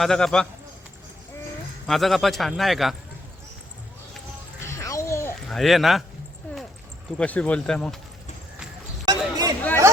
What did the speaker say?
माझा कपा छान नाही का? आहे ना? तू कशी बोलताय मग?